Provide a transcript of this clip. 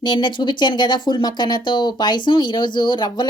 నిన్న చూపించాను కదా ఫుల్ మక్కనతో పాయసం, ఈరోజు రవ్వల.